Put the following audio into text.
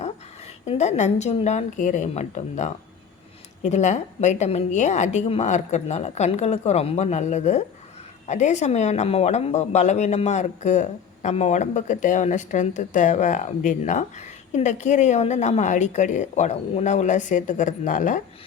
இந்த நஞ்சுண்டான் கீரை மட்டும்தான். இதில் வைட்டமின் ஏ அதிகமாக இருக்கிறதுனால கண்களுக்கு ரொம்ப நல்லது. அதே சமயம் நம்ம உடம்பு பலவீனமாக இருக்குது, நம்ம உடம்புக்கு தேவையான ஸ்ட்ரென்த்து தேவை அப்படின்னா இந்த கீரையை வந்து நம்ம அடிக்கடி உணவில் சேர்த்துக்கிறதுனால.